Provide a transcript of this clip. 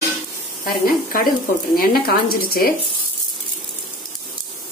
பாருங்க, கடுகு போட்டுருங்க. எண்ணெய் காஞ்சிருச்சு.